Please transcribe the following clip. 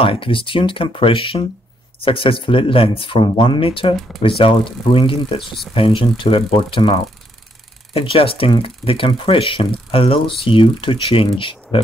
Bike with tuned compression successfully lands from 1 meter without bringing the suspension to a bottom out. Adjusting the compression allows you to change the